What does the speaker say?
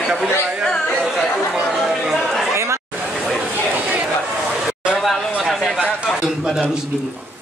Kita punya layar satu. Pada lu sebelumnya.